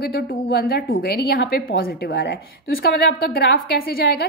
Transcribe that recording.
तो 2 1 2 गए, यानी यहाँ पे पॉजिटिव आ रहा है। तो इसका मतलब आपका ग्राफ कैसे जाएगा?